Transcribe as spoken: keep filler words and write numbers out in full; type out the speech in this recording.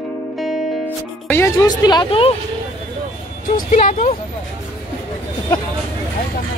भैया जूस पिला दो, जूस पिला दो।